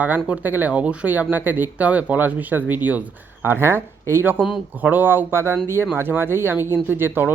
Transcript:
বাগান করতে গেলে অবশ্যই আপনাকে দেখতে হবে পলাশ বিশ্বাস ভিডিওস। আর হ্যাঁ, এই রকম ঘরোয়া উপাদান দিয়ে মাঝে মাঝেই আমি কিন্তু যে তরল।